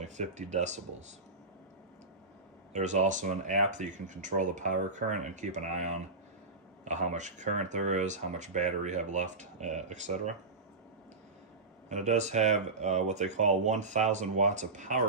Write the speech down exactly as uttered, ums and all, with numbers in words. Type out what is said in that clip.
fifty decibels. There's also an app that you can control the power current and keep an eye on uh, how much current there is, how much battery you have left, uh, et cetera. And it does have uh, what they call one thousand watts of power.